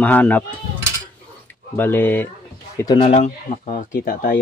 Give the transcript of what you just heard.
Mahanap. Bale, ito na lang, makakita tayo.